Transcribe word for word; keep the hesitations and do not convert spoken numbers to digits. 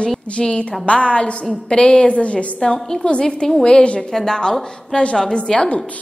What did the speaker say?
De trabalhos, empresas, gestão, inclusive tem o EJA, que é dar aula para jovens e adultos.